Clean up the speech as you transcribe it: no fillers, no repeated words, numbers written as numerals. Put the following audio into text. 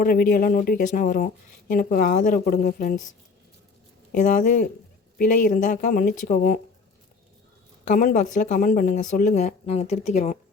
போடுற வீடியோலாம் நோட்டிஃபிகேஷனாக வரும். எனக்கு ஆதரவு கொடுங்க ஃப்ரெண்ட்ஸ். ஏதாவது பிழை இருந்தாக்கா மன்னிச்சுக்கவும். கமெண்ட் பாக்ஸில் கமெண்ட் பண்ணுங்கள், சொல்லுங்கள், நாங்கள் திருத்திக்கிறோம்.